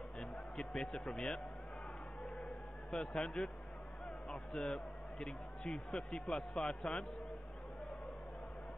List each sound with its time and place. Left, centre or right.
0.2 s speech: centre
2.9 s a man's voice: centre